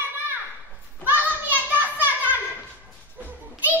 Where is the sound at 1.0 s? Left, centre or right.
Right.